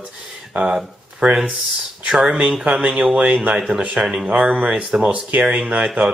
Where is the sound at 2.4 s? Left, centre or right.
Right.